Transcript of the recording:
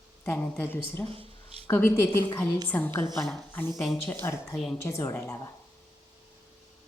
त्यानंतर दुसरं, कवितेतील खालील संकल्पना आणि त्यांचे अर्थ यांच्या जोड्या लावा.